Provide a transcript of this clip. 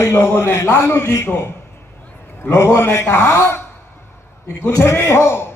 लोगों ने लालू जी को, लोगों ने कहा कि कुछ भी हो।